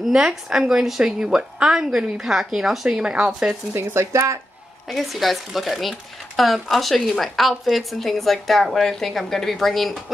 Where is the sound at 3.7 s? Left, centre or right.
Right.